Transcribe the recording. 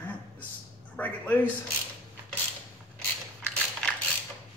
Just break it loose.